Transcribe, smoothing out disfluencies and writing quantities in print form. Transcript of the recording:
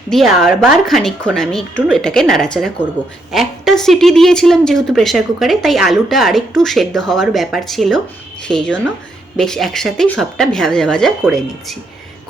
দিয়ে আবার খানিকক্ষণ আমি একটু এটাকে নাড়াচাড়া করব। একটা সিটি দিয়েছিলাম যেহেতু প্রেশার কুকারে, তাই আলুটা আরেকটু সেদ্ধ হওয়ার ব্যাপার ছিল, সেই জন্য বেশ একসাথেই সবটা ভাজা ভাজা করে নিচ্ছি।